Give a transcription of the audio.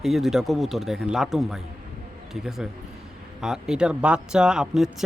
এই যে দুইটা কবুতর দেখেন, লাটুম ভাই, ঠিক আছে। আর এটার বাচ্চা আপনি